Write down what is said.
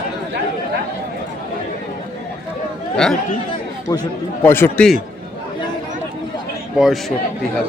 হ্যাঁ, 65। 65, 65,000।